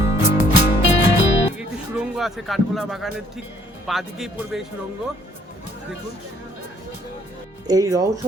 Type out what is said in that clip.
একটি সুড়ঙ্গ আছে কাঠগোলা বাগানের ঠিক বাঁদিকেই পড়বে এই সুড়ঙ্গ, দেখুন। এই রহস্য।